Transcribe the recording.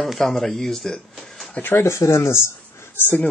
Haven't found that I used it. I tried to fit in this Signal.